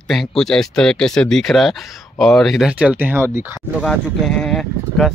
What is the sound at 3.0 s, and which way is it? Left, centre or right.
Speech, right.